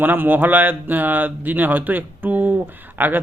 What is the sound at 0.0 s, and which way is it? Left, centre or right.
A man's voice, right.